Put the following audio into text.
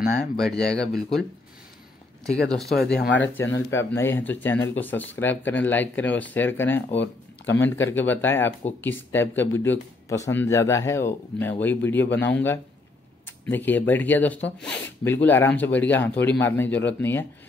है, बैठ जाएगा बिल्कुल। ठीक है दोस्तों, यदि हमारे चैनल पे आप नए हैं तो चैनल को सब्सक्राइब करें, लाइक करें और शेयर करें और कमेंट करके बताएं आपको किस टाइप का वीडियो पसंद ज़्यादा है और मैं वही वीडियो बनाऊंगा। देखिए बैठ गया दोस्तों, बिल्कुल आराम से बैठ गया, हथौड़ी मारने की ज़रूरत नहीं है।